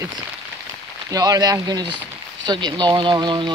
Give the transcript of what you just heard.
It's, you know, automatically going to just start getting lower and lower and lower and lower.